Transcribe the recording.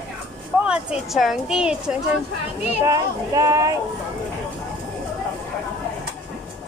幫我截長啲，長長，唔該唔該。